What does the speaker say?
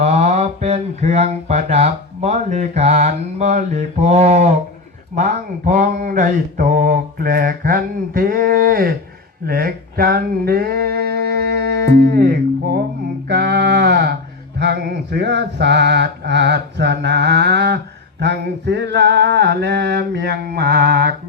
เป็นเครื่องประดับบริขารบริโภค บางพ่องได้ตกและขันที เหล็กจันดี คมกา ทั้งเสือสาดอาสนะ ทั้งศิลาและเมียงหมาก